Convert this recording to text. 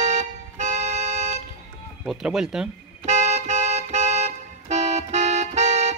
Otra vuelta.